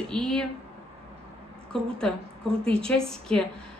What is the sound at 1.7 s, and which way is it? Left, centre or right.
Speech, centre.